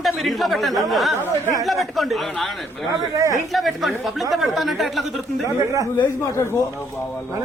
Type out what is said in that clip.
మీరు ఇంట్లో పెట్టండి అమ్మా. మీ ఇంట్లో పెట్టుకోండి, మీ ఇంట్లో పెట్టుకోండి. పబ్లిక్ గా పెడతానంటే ఎట్లా కుదురుతుంది? నువ్వు లేచి మాట్లాడుకో.